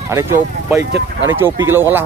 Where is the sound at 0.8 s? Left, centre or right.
Right.